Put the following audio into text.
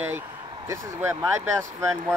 This is where my best friend works.